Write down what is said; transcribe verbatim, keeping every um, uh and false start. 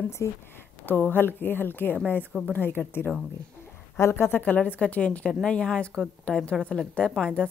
सी, तो हल्के हल्के मैं इसको भुनाई करती रहूँगी। हल्का सा कलर इसका चेंज करना है। यहाँ इसको टाइम थोड़ा सा लगता है, पाँच दस।